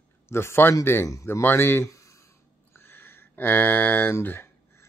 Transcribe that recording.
The funding, the money, and